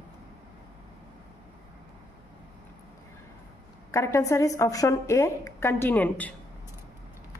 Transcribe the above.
Correct answer is option A, continent.